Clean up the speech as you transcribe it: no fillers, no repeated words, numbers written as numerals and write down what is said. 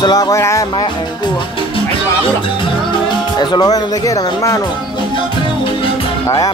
Se lo va a coger allá en Cuba. Eso lo ven donde quiera, mi hermano. Allá.